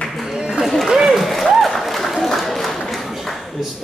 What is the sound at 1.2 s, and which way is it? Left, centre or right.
Applause, centre.